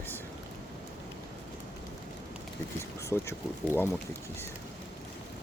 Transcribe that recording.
Якийсь кусочок, уламок якийсь.